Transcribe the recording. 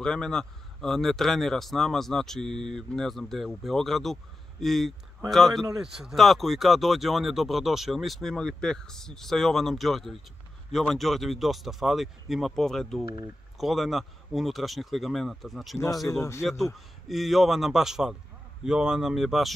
Vremena, ne trenira s nama, znači ne znam gde je, u Beogradu. I kad, lice, da. Tako, i kad dođe, on je dobrodošao. Mi smo imali peh sa Jovanom Đorđevićem. Jovan Đorđević dosta fali, ima povredu kolena, unutrašnjih ligamenata, znači nosi longetu i Jovan nam baš fali. Jovan nam je baš